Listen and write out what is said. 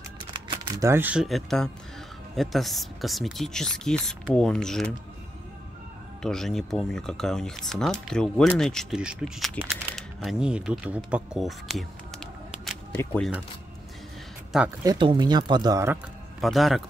Дальше это косметические спонжи. Тоже не помню, какая у них цена. Треугольные, 4 штучечки. Они идут в упаковке. Прикольно. Так, это у меня подарок. Подарок.